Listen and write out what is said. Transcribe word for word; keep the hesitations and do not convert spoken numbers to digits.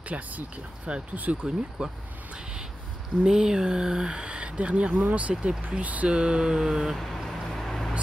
Classiques, enfin tous ceux connus quoi. Mais euh, dernièrement c'était plus euh,